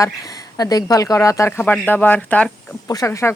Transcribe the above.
তার দেখভাল করা, তার খাবার দাবার, তার পোশাক আশাক।